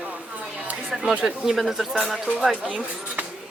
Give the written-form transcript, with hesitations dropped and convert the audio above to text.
Może nie będę zwracała na to uwagi.